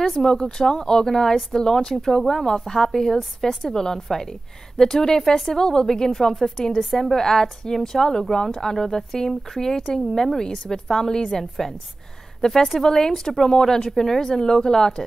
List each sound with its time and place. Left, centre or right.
0.0 s speech: centre
0.3 s a woman's voice: left
3.7 s speech: left
4.1 s a woman's voice: centre
6.1 s a woman's voice: centre